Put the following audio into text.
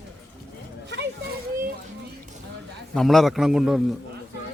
നമ്മളിറക്കണം കൊണ്ടുവന്ന്.